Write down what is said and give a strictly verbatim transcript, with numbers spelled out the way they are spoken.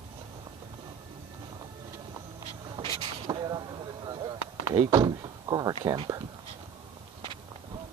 Heku Car Camp.